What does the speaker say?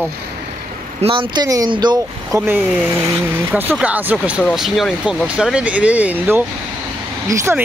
Mantenendo, come in questo caso, questo signore in fondo che sta vedendo, giustamente.